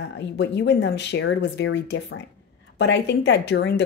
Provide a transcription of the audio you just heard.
What you and them shared was very different. But I think that during the